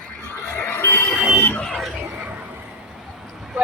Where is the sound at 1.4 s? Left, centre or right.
Left.